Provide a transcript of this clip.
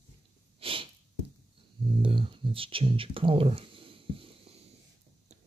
And let's change color.